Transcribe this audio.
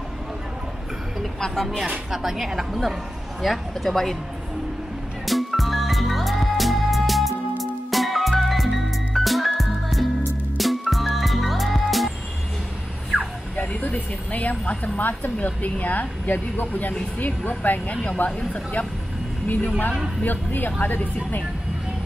Kenikmatannya katanya enak bener ya, kita cobain. Jadi itu di Sydney ya macem-macem milk tea-nya. Jadi gue punya misi, gue pengen nyobain setiap minuman milk tea yang ada di Sydney.